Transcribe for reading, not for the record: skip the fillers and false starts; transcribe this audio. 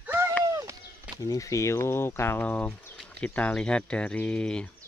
Ini view kalau kita lihat dari.